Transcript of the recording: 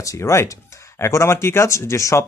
Right? এখন আমার কি কাজ, যে সব